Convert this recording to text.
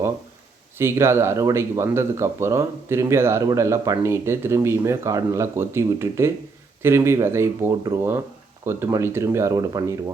சீக்கிரம் அது அறுவடைக்கு வந்ததுக்கப்புறம் திரும்பி அதை அறுவடை எல்லாம் பண்ணிவிட்டு திரும்பியுமே காடு நல்லா கொத்தி விட்டுட்டு திரும்பி விதைய போட்டுருவோம். கொத்தமல்லி திரும்பி அறுவடை பண்ணிடுவோம்.